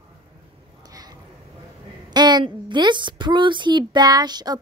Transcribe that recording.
And this proves he bashed a